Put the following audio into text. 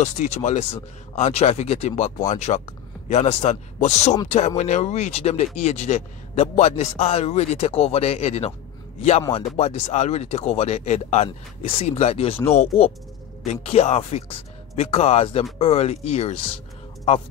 Just teach him a lesson and try to get him back on track. You understand? But sometime when they reach them the age there, the badness already take over their head, you know. Yeah, man, the badness already take over their head, and it seems like there's no hope. They can't fix because them early years of